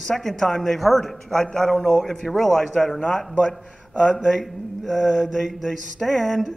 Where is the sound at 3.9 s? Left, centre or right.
Right.